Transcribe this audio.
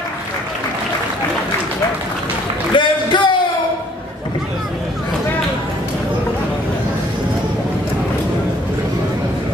Let's go!